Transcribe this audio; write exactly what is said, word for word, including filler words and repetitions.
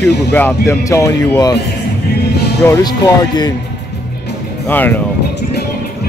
About them telling you, uh, yo, this car did, I don't know,